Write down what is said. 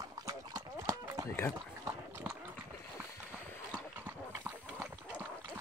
There you go.